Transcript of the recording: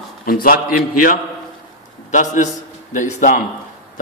Und sagt ihm hier, das ist der Islam.